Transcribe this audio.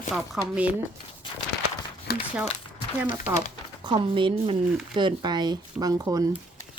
ตอบคอมเมนต์ ไม่ใช่แค่มาตอบคอมเมนต์มันเกินไปบางคน